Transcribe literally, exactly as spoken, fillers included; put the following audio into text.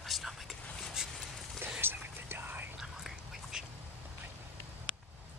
My stomach. My stomach to die. I'm hungry. Wait, shh. Wait.